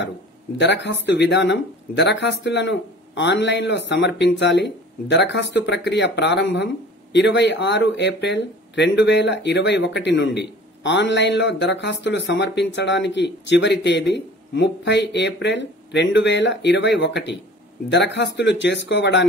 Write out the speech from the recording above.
దరఖాస్తు విధానం: దరఖాస్తులను ఆన్లైన్లో సమర్పించాలి. దరఖాస్తు ప్రక్రియ ప్రారంభం 26 ఏప్రిల్ 2021 నుండి. ఆన్లైన్లో దరఖాస్తులు సమర్పించడానికి చివరి తేదీ 30 ఏప్రిల్ 2021. దరఖాస్తులు చేసుకోవడానికి.